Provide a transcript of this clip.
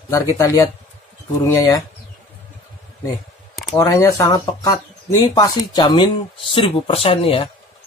Ntar kita lihat burungnya ya. Nih, orangnya sangat pekat. Ini pasti jamin 1000% nih ya.